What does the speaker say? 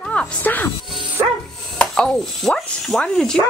Stop, stop. Oh, what? Why did you?